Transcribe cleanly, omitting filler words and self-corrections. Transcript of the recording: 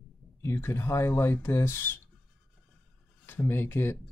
You could highlight this to make it